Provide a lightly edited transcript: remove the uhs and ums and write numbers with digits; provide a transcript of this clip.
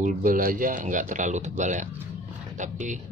Bulbul aja nggak terlalu tebal ya, tapi